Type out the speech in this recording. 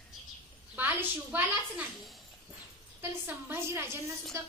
बाल शिवबालाच नाही तर संभाजी राजांना सुद्धा.